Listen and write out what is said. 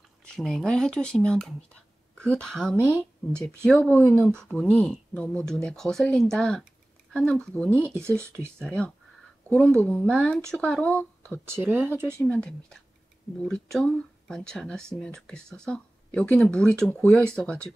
진행을 해주시면 됩니다. 그 다음에 이제 비어 보이는 부분이 너무 눈에 거슬린다 하는 부분이 있을 수도 있어요. 그런 부분만 추가로 덧칠을 해주시면 됩니다. 물이 좀 많지 않았으면 좋겠어서 여기는 물이 좀 고여 있어가지고.